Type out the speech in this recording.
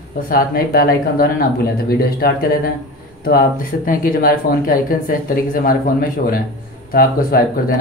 और साथ में ही बेल आइकन दबाना ना भूलें। तो वीडियो स्टार्ट कर लेते हैं। तो आप देख सकते हैं कि जो हमारे फ़ोन के आइकन है इस तरीके से हमारे फ़ोन में शो हो रहे हैं। तो आपको स्वाइप कर देना।